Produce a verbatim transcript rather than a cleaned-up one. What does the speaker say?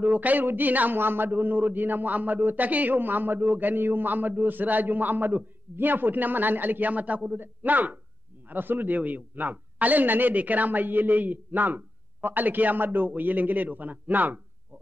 Kairu dina Muhammadu, nuru dina Muhammadu, takiyu Muhammadu, ganiyu Muhammadu, siraju Muhammadu. Diɲɛ futinɛ mana ni alikiyama ta ko don dɛ. Naam. Rasulu de y'o ye. Naam. Ale nane de kɛra an ma yelen ye. Naam. Ɔ, alikiyama don o yelen kelen don fana. Naam.